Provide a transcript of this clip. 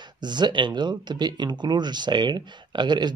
زٕ اینگل تہٕ بیٚیہِ اِنکلوٗڈِڈ سایڈ اگر أسۍ۔